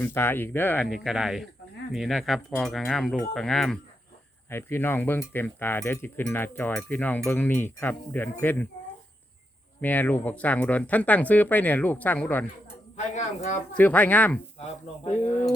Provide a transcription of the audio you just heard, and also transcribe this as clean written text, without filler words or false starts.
ตาอีกเด้ออันนี้ก็ได้นี่นะครับพอกระงามลูกกระงาม ให้พี่น้องเบิ้งเต็มตาเดี๋ยวจะขึ้นหน้าจอยพี่น้องเบิ้งนี่ครับ เดือนเพ็ญ แม่ลูกบักสร้างอุดรท่านตั้งซื้อไปเนี่ยลูกสร้างอุดร ไพ่งามครับ ซื้อไผ่งาม ครับน้อง โอ้ ไพ่งาม